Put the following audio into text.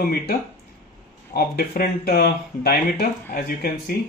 Meter of different diameter, as you can see.